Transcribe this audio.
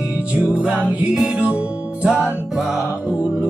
Jurang hidup tanpa ulu.